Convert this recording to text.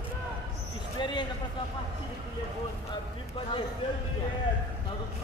Experiência pra sua partida que levou. A pipa desceu direto.